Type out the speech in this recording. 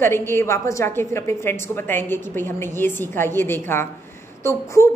करेंगे, वापस जाके फिर अपने फ्रेंड्स को बताएंगे कि भाई हमने ये सीखा, ये देखा। तो खूब।